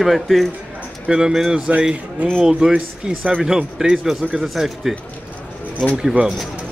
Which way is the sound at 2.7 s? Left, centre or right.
Right.